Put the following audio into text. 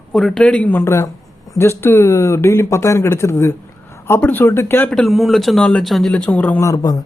ஒரு ட்ரேடிங் பண்ணுறேன், just daily 10,000 கிடச்சிருது அப்படின்னு சொல்லிட்டு கேபிட்டல் 3 லட்சம் 4 லட்சம் 5 லட்சம் விட்றவங்களாம் இருப்பாங்க.